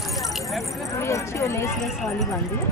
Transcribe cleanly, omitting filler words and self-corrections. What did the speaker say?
थोड़ी अच्छी और लेस लेस वाली बांधी है।